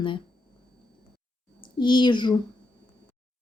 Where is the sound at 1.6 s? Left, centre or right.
Centre.